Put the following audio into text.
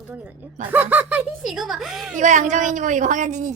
정인 아니야? 맞아. 이거 봐. 이거 양정인이고 이거 황현진이지.